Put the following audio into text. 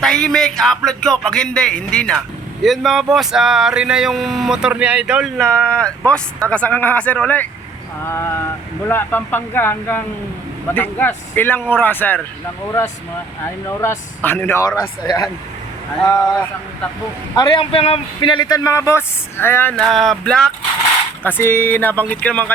Tahimik, upload ko. Pag hindi, hindi na. Yun mga boss, rin na yung motor ni Idol na boss, taga saan nga sir uli? Mula Pampanga hanggang Batangas. Ilang oras, sir? Ilang oras? Mga 6 na oras. Ano na oras? Ayan. 6 na oras ang takbo. Ari ang pinalitan mga boss. Ayan, black. Kasi nabanggit ko naman.